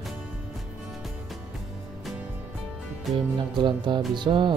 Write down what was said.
Pakai minyak jelantah bisa.